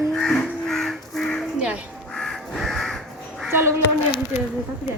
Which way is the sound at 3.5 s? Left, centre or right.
Right.